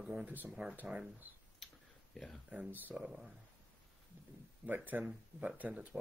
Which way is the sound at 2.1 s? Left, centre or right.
Centre.